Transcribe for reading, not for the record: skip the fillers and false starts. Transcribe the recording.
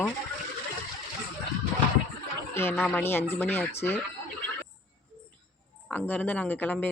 ஏன்னா மணி 5 மணி ஆச்சு. அங்கேருந்து நாங்கள் கிளம்பி.